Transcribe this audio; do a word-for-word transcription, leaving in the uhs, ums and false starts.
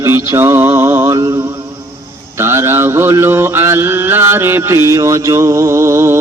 বিচল, তারা হলো আল্লাহর প্রিয়জন।